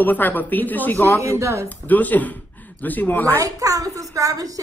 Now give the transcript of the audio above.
What type of features she going through? Do she want like, comment, subscribe, and share.